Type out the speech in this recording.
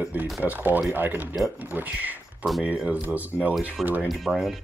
The best quality I can get, which for me is this Nelly's Free Range brand.